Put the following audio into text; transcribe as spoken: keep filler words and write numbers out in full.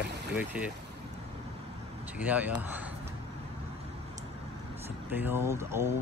Get back to you. Check it out, y'all. It's a big old, old.